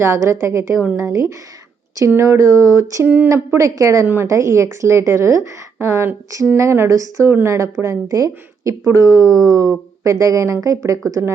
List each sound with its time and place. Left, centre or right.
0.0 s speech: right
4.0 s a woman's voice: right
4.3 s speech: right